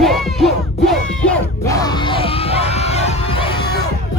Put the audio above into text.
Go, go, go, go.